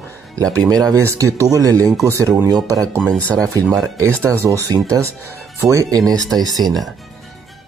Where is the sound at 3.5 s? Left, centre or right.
Right.